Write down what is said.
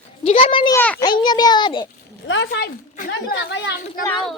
જીગર, મને અહીંયા બેહવા દે. લો સાહેબ, લો દીકા ભાઈ, આમ.